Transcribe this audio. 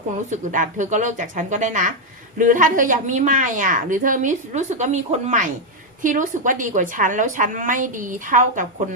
คุณรู้สึกอึดอัดเธอก็เลิกจากฉันก็ได้นะ หรือถ้าเธออยากมีใหม่อ่ะ หรือเธอมีรู้สึกว่ามีคนใหม่ ที่รู้สึกว่าดีกว่าฉัน แล้วฉันไม่ดีเท่ากับคน